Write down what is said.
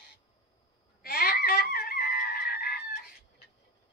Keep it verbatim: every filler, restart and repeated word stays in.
(no speech)